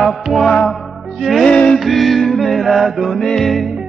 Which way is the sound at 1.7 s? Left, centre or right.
Centre.